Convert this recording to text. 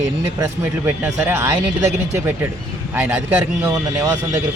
ఎన్ని ప్రెస్ మీట్లు పెట్టినా సరే ఆయన ఇంటి దగ్గర నుంచే పెట్టాడు. ఆయన అధికారికంగా ఉన్న నివాసం దగ్గర.